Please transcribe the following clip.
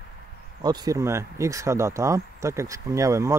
Od firmy XHDATA, tak jak wspomniałem,